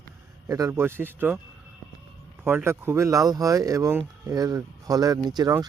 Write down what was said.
এটার বৈশিষ্ট্য, ফলটা খুবই লাল হয় এবং এর ফলের নিচের অংশ।